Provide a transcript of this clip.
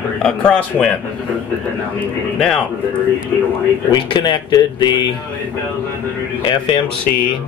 A crosswind. Now, we connected the FMC.